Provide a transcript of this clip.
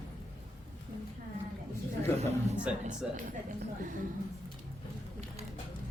ขอบคุณค่ะเดี๋ยว Insert insert. Insert.